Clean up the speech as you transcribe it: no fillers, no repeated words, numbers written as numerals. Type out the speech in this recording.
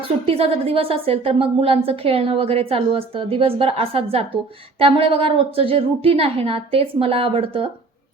सुट्टीचा जर दिवस असेल तर मग मुलांचं खेळणं वगैरे चालू असतं, दिवसभर असाच जातो. त्यामुळे बघा रोजचं जे रुटीन आहे ना तेच मला आवडतं.